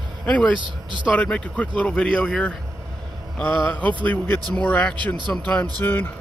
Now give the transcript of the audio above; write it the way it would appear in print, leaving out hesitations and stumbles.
Anyways, just thought I'd make a quick little video here. Hopefully we'll get some more action sometime soon.